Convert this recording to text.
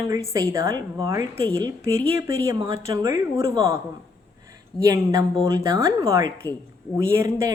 செய்தால் வாழ்க்கையில் பெரிய பெரிய மாற்றங்கள் உருவாகும். எண்ணம் போல்தான் வாழ்க்கை. உயர்ந்த.